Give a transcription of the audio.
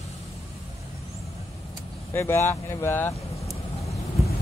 Oke, Mbah, ini Mbah.